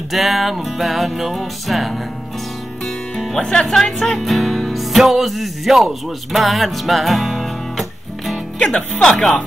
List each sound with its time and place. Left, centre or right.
0.1 s music: centre
8.5 s speech: centre